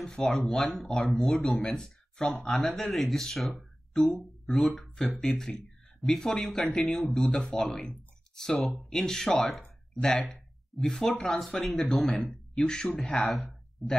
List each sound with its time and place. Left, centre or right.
0.0 s speech: centre
11.3 s speech: centre
13.3 s speech: centre